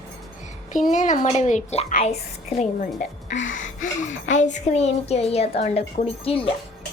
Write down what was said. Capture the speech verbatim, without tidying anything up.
പിന്നെ നമ്മുടെ വീട്ടിൽ ഐസ്ക്രീമുണ്ട്. ഐസ്ക്രീം എനിക്ക് വയ്യാത്തതുകൊണ്ട് കുടിക്കില്ല.